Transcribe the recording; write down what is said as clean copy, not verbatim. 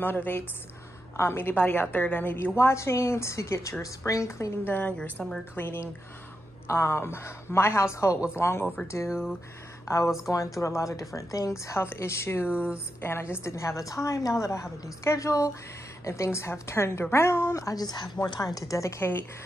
Motivates anybody out there that may be watching to get your spring cleaning done, your summer cleaning. My household was long overdue. I was going through a lot of different things, health issues, and I just didn't have the time. Now that I have a new schedule and things have turned around, I just have more time to dedicate.